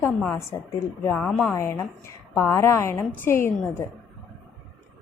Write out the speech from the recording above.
മാസത്തിൽ രാമായണം പാരായണം ചെയ്യുന്നത്.